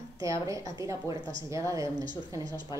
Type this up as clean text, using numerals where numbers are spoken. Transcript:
te abre a ti la puerta sellada de donde surgen esas palabras.